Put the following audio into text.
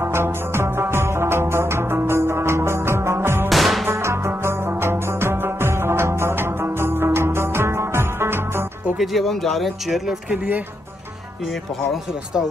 Okay जी, अब हम जा रहे हैं चेयर लिफ्ट के लिए। ये पहाड़ों से रास्ता।